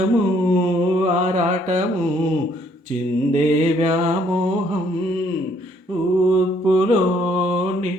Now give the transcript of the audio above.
ఆరాటము చిందే వ్యామోహం ఊర్పులో.